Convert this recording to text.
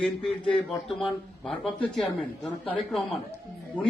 বিএনপির যে বর্তমান ভারপ্রাপ্ত চেয়ারম্যান জনাব তারেক রহমান, উনি।